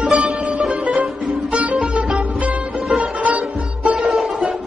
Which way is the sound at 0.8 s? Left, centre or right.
Centre.